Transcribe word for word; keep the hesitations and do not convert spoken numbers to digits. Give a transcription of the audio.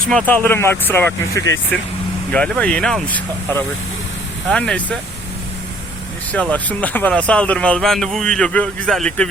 Hatalarım var, kusura bakmayın, şu geçsin. Galiba yeni almış arabayı. Her neyse. İnşallah şunlar bana saldırmaz. Ben de bu vlogu güzellikle.